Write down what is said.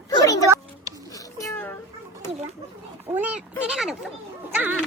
우린 좋아. 귀여워. 이게 뭐야? 오늘 세레나데 없어? 없잖아.